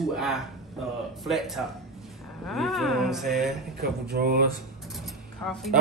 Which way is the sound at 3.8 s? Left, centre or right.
Right.